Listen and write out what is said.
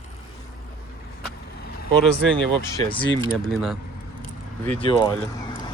По резині вообще зимня, блін, в ідеалі.